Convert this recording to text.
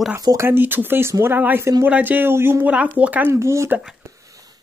Motherfucker need to face more life in more jail. You motherfucking Buddha.